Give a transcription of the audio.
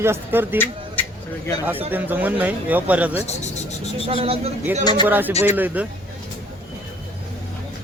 जास्त करतील असं त्यांचं म्हणणं आहे व्यापाऱ्याचं. एक नंबर असे बैल इथं.